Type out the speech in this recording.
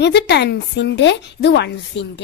ഇത് ടെൻസിന്റെ, ഇത് വൺസിന്റെ.